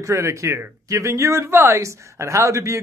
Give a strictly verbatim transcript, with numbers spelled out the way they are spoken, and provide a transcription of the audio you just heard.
Critic here, giving you advice on how to be a